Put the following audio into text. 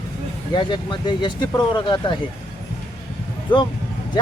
गॅजेटमध्ये ST प्रवर्गात आहे. जो ज्या.